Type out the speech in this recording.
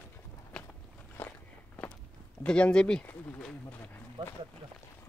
Ate Jan Zebi.